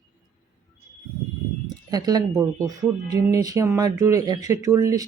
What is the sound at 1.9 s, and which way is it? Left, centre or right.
Speech, centre.